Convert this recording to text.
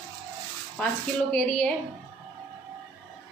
5 kilo केरी है।